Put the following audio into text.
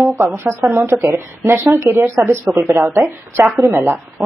ও কর্মসংস্থান মন্ত্রকের national career service প্রকল্পের আওতায় চাকুরি মেলা।